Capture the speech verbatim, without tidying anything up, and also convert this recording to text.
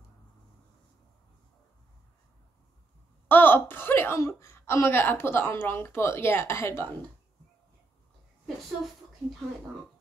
Oh, I put it on. Oh my god, I put that on wrong. But yeah, a headband. It's so fucking tight that.